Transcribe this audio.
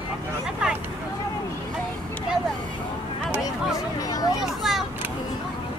That's fine. Go.